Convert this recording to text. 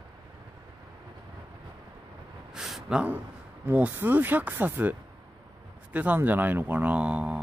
もう数百冊捨てたんじゃないのかな。